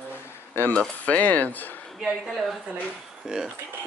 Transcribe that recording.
And the fans. Y ahorita le bajas el aire. Yeah.